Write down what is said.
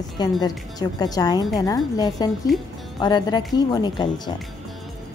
इसके अंदर जो कचाइंद है ना लहसुन की और अदरक की, वो निकल जाए।